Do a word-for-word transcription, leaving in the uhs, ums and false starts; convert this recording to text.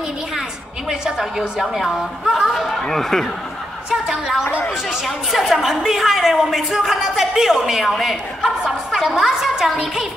你厉害？因为校长有小鸟啊。哦哦，校长老了不是小鸟。校长很厉害呢，我每次都看他在遛鸟呢。他早上怎么，校长你可以？